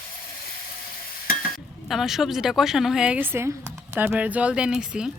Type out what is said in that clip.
আমার সবজিটা কষানো হয়ে গেছে, তারপরে জল দিয়ে নিছি।